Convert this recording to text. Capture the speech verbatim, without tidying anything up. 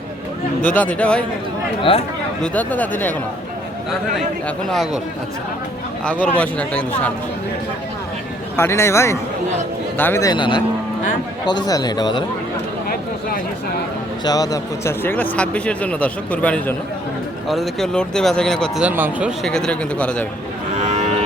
দু দাঁত এটা ভাই? হ্যাঁ, দু দাঁত না দাঁতই নেই এখনো? এখনো আগর। আচ্ছা, আগর বয়সের একটা কিন্তু ষাট। পাটি নাই ভাই, দামি দেয় না? না, কত চাইলেন এটা বাজারে? চাওয়া দাম পঁচাশি। এগুলো ছাব্বিশের জন্য দর্শক, কুরবানির জন্য। আর যদি কেউ লোড দিয়ে বেচা কিনা করতে চান মাংস, সেক্ষেত্রে কিন্তু করা যাবে।